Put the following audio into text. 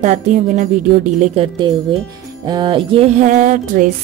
बताती हूँ बिना वीडियो डिले करते हुए। ये है ट्रेस।